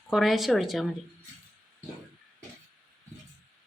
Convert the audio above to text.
കുറേശ്ശെ ഒഴിച്ചാൽ മതി.